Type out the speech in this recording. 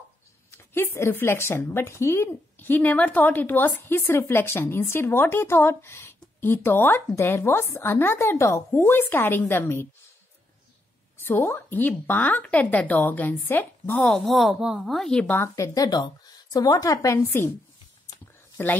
His reflection. But he never thought it was his reflection. Instead, what he thought? He thought there was another dog who is carrying the meat. So he barked at the dog and said, "Bhaw, bhaw, bhaw." He barked at the dog. So what happened? See, the